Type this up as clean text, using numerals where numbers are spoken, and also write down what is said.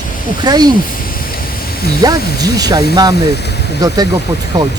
Ukraińców. I jak dzisiaj mamy do tego podchodzić?